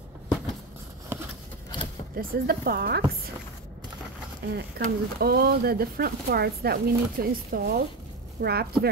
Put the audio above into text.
This is the box, and it comes with all the different parts that we need to install, wrapped very